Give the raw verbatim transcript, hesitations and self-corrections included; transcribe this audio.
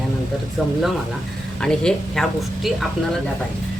त्यानंतर जमलं मला आणि हे ह्या गोष्टी आपणाला दिल्या पाहिजे.